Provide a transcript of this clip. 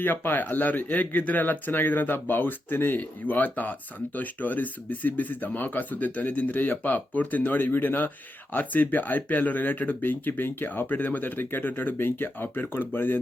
ಅಪ್ಪ, ಎಲ್ಲರೂ ಹೇಗಿದ್ರೆ? ಎಲ್ಲ ಚೆನ್ನಾಗಿದ್ರೆ ಅಂತ ಭಾವಿಸ್ತೀನಿ. ಇವತ್ತ ಸಂತೋಷ್ ಸ್ಟೋರೀಸ್ ಬಿಸಿ ಬಿಸಿ ಧಮಾಕ ಸುದ್ದಿ ತಂದಿದ್ದೀನಿ ರೀ ಅಪ್ಪ. ಪೂರ್ತಿ ನೋಡಿ ವಿಡಿಯೋನ. RCB IPL related ಬೆಂಕಿ ಬೆಂಕಿ ಅಪ್ಡೇಟ್ ಇದೆ ಮತ್ತು ಕ್ರಿಕೆಟ್ ರಿಲೇಟೆಡ್ ಬೆಂಕಿ ಅಪ್ಡೇಟ್ಗಳು ಬಂದಿದೆ.